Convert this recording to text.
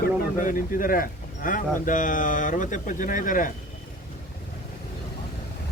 ಕಟ್ಕೊಂಡು ನಿಂತಿದ್ದಾರೆ. ಒಂದು 60-70 ಜನ ಇದ್ದಾರೆ.